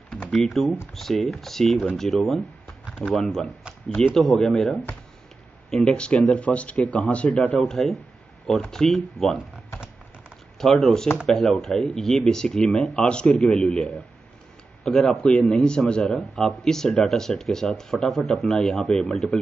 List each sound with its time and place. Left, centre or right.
0.3 s speech: centre; by 7.2 s left
7.5 s speech: centre
10.6 s speech: centre